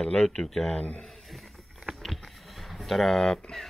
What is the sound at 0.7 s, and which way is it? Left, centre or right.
Speech, left.